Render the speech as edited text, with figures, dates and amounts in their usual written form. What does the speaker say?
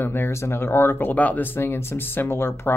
There's another article about this thing and some similar